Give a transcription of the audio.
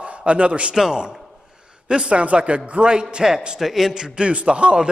another stone. This sounds like a great text to introduce the holiday.